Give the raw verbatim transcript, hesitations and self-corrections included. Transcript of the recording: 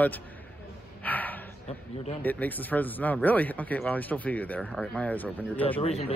But Yep, you're done. It makes its presence known. Really? Okay, well, I still feel you there. All right, my eyes open. You're touching me. Yeah, the reason.